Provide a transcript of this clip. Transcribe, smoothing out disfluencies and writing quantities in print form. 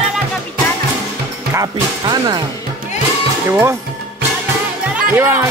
La capitana. Capitana. ¿Y vos? Iban.